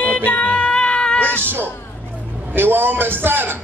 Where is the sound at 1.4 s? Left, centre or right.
Right.